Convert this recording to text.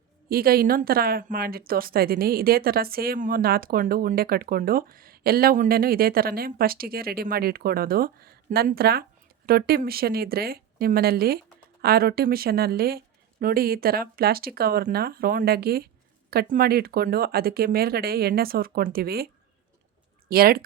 ಈಗ ಇನ್ನೊಂದು ಥರ ಮಾಡಿ ತೋರಿಸ್ತಾ ಇದ್ದೀನಿ. ಇದೇ ಥರ ಸೇಮ್ ನಾದ್ಕೊಂಡು ಉಂಡೆ ಕಟ್ಕೊಂಡು ಎಲ್ಲ ಉಂಡೆನೂ ಇದೇ ಥರನೇ ಫಸ್ಟಿಗೆ ರೆಡಿ ಮಾಡಿ ಇಟ್ಕೊಳೋದು. ನಂತರ ರೊಟ್ಟಿ ಮಿಷನ್ ಇದ್ದರೆ ನಿಮ್ಮನೇಲಿ ಆ ರೊಟ್ಟಿ ಮಿಷನಲ್ಲಿ ನೋಡಿ ಈ ಥರ ಪ್ಲಾಸ್ಟಿಕ್ ಕವರ್ನ ರೌಂಡಾಗಿ ಕಟ್ ಮಾಡಿ ಇಟ್ಕೊಂಡು ಅದಕ್ಕೆ ಮೇಲ್ಗಡೆ ಎಣ್ಣೆ ಸವರ್ಕೊಳ್ತೀವಿ. ಎರಡು.